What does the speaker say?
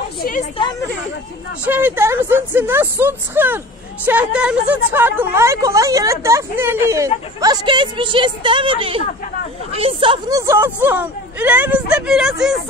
Bir şey istəmirik. Şəhidlərimizin içindən su çıxır. Şəhidlərimizi çıxardın, layiq olan yerə dəfn eləyin. Başqa heç bir şey istəmirik. İnsafınız olsun. Ürəyimizdə biraz insaf.